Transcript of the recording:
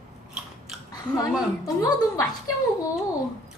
엄마. 아니, 엄마가 너무 맛있게 먹어.